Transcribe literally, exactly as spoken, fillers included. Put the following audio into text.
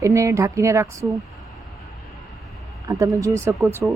એને ઢાંકીને રાખશું. આ તમે જોઈ શકો છો.